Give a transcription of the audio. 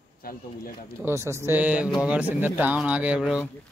ચાલ તો બુલેટ આપી. तो सस्ते vloggers in the town आ गए ब्रो।